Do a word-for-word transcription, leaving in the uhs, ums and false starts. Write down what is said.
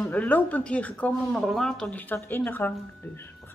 Lopend hier gekomen, mijn rollator die staat in de gang. Dus we